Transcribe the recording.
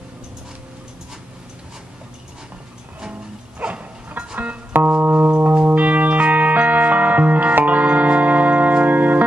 (no speech)